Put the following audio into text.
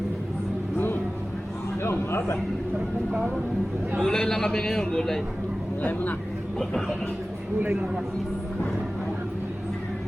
Yung, sarap eh. Gulay lang kami ngayon, gulay. Gulay mo na. Gulay muna.